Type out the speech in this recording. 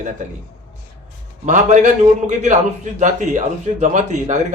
देण्यात आली. महापालिका निवडणुकीतील अनुसूचित जाती, अनुसूचित जमाती नागरिक.